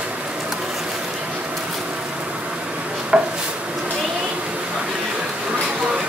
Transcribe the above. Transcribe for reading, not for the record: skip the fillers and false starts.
(no speech)